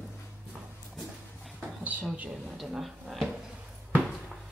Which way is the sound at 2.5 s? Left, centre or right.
Centre.